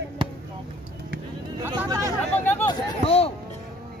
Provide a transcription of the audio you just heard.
Nyambung, nyambung.